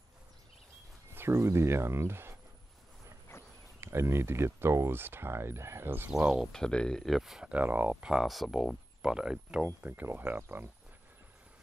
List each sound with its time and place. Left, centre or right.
1.1 s speech: right
3.8 s speech: right
6.2 s speech: centre
6.5 s speech: centre
7.1 s speech: centre
7.5 s speech: right
7.9 s speech: centre
8.2 s speech: centre
9.8 s speech: right